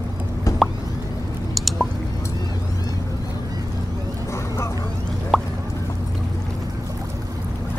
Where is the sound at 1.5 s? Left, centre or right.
Centre.